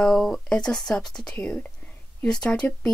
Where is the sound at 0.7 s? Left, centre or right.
Centre.